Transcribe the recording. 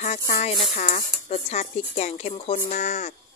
ภาคใต้นะคะ รสชาติพริกแกงเข้มข้นมาก